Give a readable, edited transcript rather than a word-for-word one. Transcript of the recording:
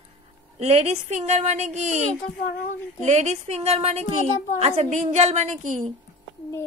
Ladies finger মানে কি? Ladies finger মানে কি? আচ্ছা, ব্রিঞ্জাল মানে কি?